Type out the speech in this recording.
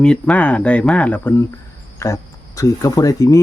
มิตมาได้มาแล้วเพิ่นก็ถือกับผู้ใดที่มี